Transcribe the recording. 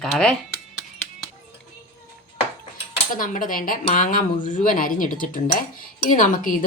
അപ്പോൾ നമ്മുടെ വേണ്ട മാങ്ങ മുഴുവൻ അരിഞ്ഞെടുത്തിട്ടുണ്ട്. ഇനി നമുക്കിത്.